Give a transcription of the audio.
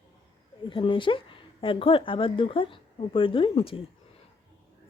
এখানে এসে এক ঘর, আবার দু ঘর, উপরে দুই, নিচে।